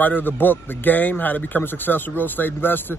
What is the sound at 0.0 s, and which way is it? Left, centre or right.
Speech, left.